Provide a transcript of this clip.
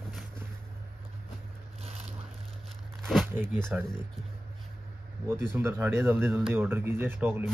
एक ये साड़ी देखिए, बहुत ही सुंदर साड़ी है, जल्दी जल्दी ऑर्डर कीजिए, स्टॉक।